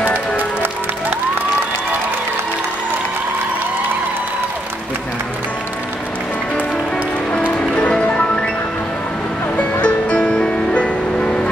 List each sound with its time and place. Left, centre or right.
7.4 s music: left
9.6 s music: left